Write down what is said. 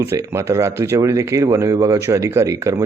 आहे. मात्र रात्रीच्या वेळी देखील वनविभागाचे अधिकारी कर्मचारी.